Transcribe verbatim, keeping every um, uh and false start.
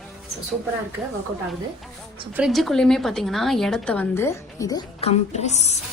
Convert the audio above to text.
So சூப்பராக இருக்குது, work out ஆகுது. ஸோ ஃப்ரிட்ஜுக்குள்ளேயுமே பார்த்தீங்கன்னா இடத்த வந்து இது கம்ப்ரெஸ்.